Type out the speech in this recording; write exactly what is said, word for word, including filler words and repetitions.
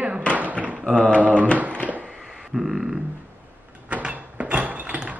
Um, hmm.